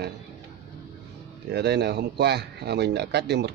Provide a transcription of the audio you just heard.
Thì ở đây là hôm qua mình đã cắt đi một.